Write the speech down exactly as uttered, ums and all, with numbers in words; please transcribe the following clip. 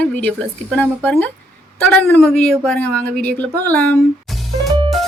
Video ஃபுல்லாக skip பண்ணாமல் பாருங்கள். தொடர்ந்து நம்ம வீடியோ பாருங்கள். வாங்க வீடியோக்குள்ளே போகலாம்.